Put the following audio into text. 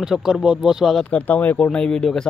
छोकर बहुत बहुत स्वागत करता हूँ एक और नई वीडियो के साथ।